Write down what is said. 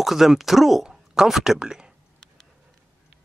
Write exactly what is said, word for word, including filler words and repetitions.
Them through comfortably.